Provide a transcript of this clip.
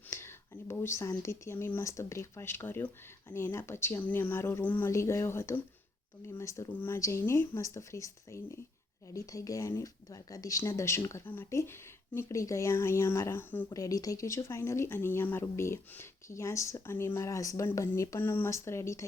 અને બહુ જ શાંતિથી અમે મસ્ત બ્રેકફાસ્ટ કર્યો અને એના પછી અમને અમારો રૂમ મળી ગયો હતો. તો અમે મસ્ત રૂમમાં જઈને મસ્ત ફ્રેશ થઈને રેડી થઈ ગયા અને દ્વારકાધીશના દર્શન કરવા માટે નીકળી ગયા. અહીંયા હું રેડી થઈ ગઈ છું ફાઇનલી અને અહીંયા મારું બે ખિયાસ અને મારા હસબન્ડ બંને પણ મસ્ત રેડી થઈ.